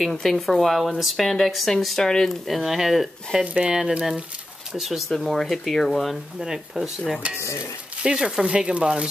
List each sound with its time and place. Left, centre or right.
0.0 s speech: centre
2.4 s speech: centre
3.5 s speech: centre
4.7 s speech: centre
6.4 s speech: centre
8.0 s speech: centre